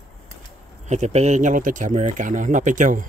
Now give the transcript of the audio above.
Hais tias peb nyob lub teb chaws Amelikas no noj peb caug.